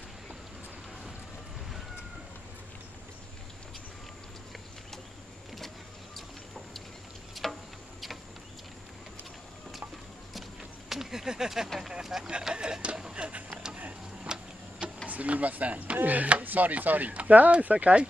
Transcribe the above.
すみません。Sorry, sorry. No, it's okay.